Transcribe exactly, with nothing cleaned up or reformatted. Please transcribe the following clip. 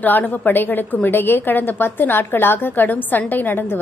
ராணுவ படைகளுக்கும் இடையே கடந்த பத்து நாட்களாக கடும் சண்டை நடந்து.